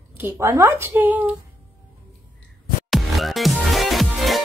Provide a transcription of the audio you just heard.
Keep on watching!